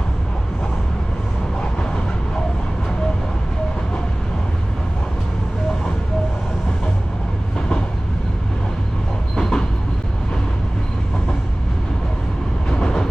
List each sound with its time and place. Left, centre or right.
9.3 s train: centre
12.6 s train: centre